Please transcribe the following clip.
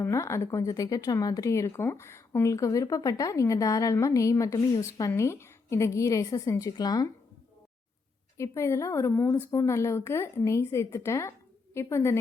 அது கொஞ்சம் திகட்டுற மாதிரி இருக்கும். உங்களுக்கு விருப்பப்பட்டால் நீங்கள் தாராளமாக நெய் மட்டுமே யூஸ் பண்ணி இந்த கீ ரைஸை செஞ்சுக்கலாம். இப்போ இதில் ஒரு 3 ஸ்பூன் அளவுக்கு நெய் சேர்த்துட்டேன். இப்போ இந்த